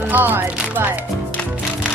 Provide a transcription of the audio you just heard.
Odd, but.